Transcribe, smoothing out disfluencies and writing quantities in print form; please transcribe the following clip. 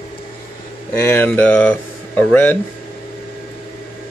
And a red.